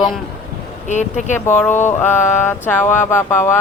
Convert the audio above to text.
এবং এর থেকে বড় চাওয়া বা পাওয়া।